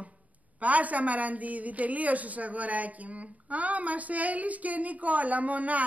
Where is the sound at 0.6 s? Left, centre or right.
Right.